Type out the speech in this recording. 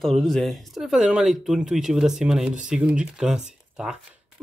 Tarô do Zé. Estou fazendo uma leitura intuitiva da semana aí do signo de Câncer, tá?